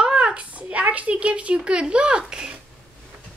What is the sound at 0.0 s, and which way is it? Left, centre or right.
Speech, centre.